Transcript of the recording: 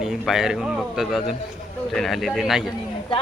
आणि बाहेर येऊन बघतो तर अजून ट्रेन आलेली नाही आहे.